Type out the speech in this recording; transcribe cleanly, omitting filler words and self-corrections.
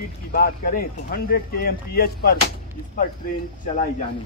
की बात करें तो 100 kmph पर इस पर ट्रेन चलाई जानी।